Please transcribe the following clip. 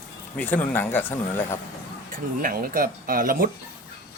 มีขนุนหนังกับขนุนอะไรครับ ขนุนหนังแล้วก็ละมุด